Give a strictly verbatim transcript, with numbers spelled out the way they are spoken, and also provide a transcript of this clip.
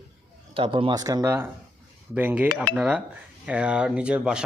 তারপর মাঝখানটা ভেঙে আপনারা নিজের বাসা।